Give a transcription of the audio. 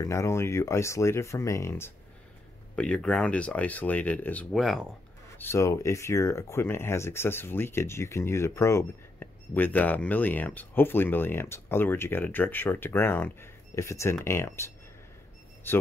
Not only are you isolated from mains, but your ground is isolated as well. So if your equipment has excessive leakage, you can use a probe with milliamps, hopefully milliamps. Other words, you got a direct short to ground if it's in amps. So